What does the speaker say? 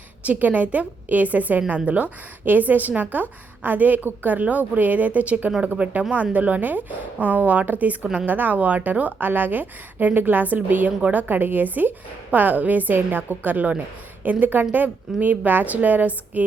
Chicken అయితే వేసేసేయండి. అందులో వేసేసినాక అదే కుక్కర్లో ఇప్పుడు ఏదైతే చికెన్ ఉడకబెట్టామో అందులోనే వాటర్ తీసుకున్నాం కదా, ఆ వాటరు అలాగే 2 గ్లాసులు బియ్యం కూడా కడిగేసి వేసేయండి ఆ కుక్కర్లోనే. ఎందుకంటే మీ బ్యాచులర్స్కి.